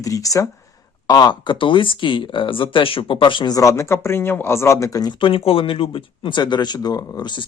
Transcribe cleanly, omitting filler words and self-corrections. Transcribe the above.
Відрікся. А католицький за те, що, по-перше, він зрадника прийняв, а зрадника ніхто ніколи не любить. Ну, це, до речі, до російських.